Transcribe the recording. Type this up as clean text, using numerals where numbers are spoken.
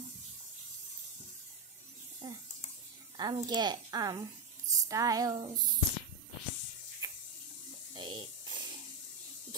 Get styles like.